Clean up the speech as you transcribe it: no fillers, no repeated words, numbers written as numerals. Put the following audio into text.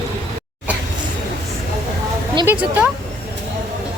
নিবি জুতো?